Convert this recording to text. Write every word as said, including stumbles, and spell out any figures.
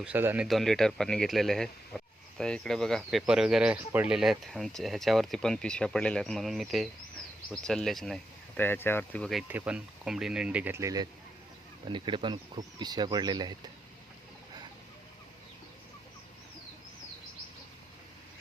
औषध आणि दोन लिटर पाणी घेतलेले आहे. आता इकडे बघा, पेपर वगैरे पडलेले आहेत आणि ह्याच्यावरती पण पिशव्या पडलेल्या आहेत, म्हणून मी ते उचललेच नाही. आता ह्याच्यावरती बघा, इथे पण कोंबडीने अंडे घेतलेले आहेत, पण इकडे पण खूप पिशव्या पडलेल्या आहेत.